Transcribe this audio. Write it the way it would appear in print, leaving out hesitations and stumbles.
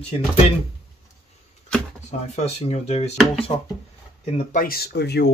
In the bin. So first thing you'll do is water in the base of your